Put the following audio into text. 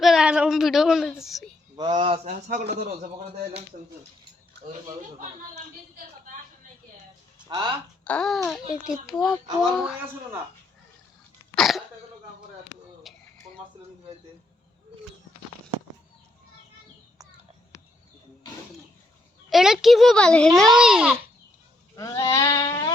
আর আমি ভিডিও বানাইতেছি। বাস, এখন ছাগলটা ধরো, জবা করে দেয় এলাম। চল চল। হ্যাঁ। এটি পোয়া। আমার মনে আছিল না। ফোন মারছিলেন বাড়িতে। এটা কি মোবাইল হেনা ওই?